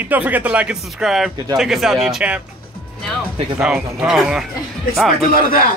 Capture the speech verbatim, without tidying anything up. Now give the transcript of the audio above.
Don't forget to like and subscribe. Good job, Take us out, new champ. No. Take us out. Oh, oh. Expect a lot of that.